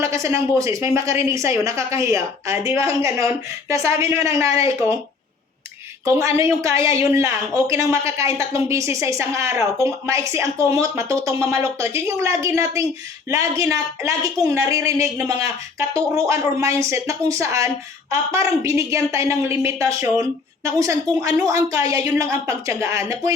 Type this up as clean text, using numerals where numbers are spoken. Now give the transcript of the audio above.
Lakasan ng boses, may makarinig sa'yo, nakakahiya. Ah, di ba ang ganon? Tapos sabi naman ng nanay ko, kung ano yung kaya, yun lang. Okay nang makakain tatlong bisis sa isang araw. Kung maiksi ang kumot, matutong mamaluktot. Yun yung lagi kong naririnig ng mga katuruan or mindset na kung saan parang binigyan tayo ng limitasyon na kung saan kung ano ang kaya, yun lang ang pagtiyagaan. Na pwede